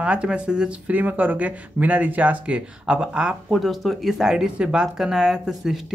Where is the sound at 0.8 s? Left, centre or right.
Right.